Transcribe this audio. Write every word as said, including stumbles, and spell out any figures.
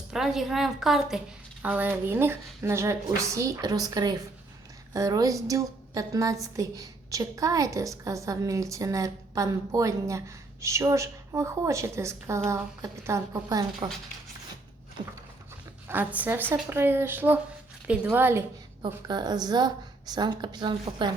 Справді граємо в карти, але він їх, на жаль, усі розкрив. Розділ п'ятнадцятий. Чекайте, сказав міліціонер пан Бодня. Що ж ви хочете, сказав капітан Попенко. А це все произошло в підвалі, показав сам капітан Попенко.